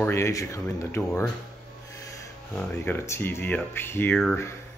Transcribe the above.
As you come in the door, you got a TV up here.